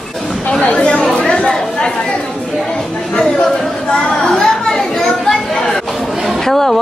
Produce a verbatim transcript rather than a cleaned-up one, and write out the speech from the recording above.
Hello.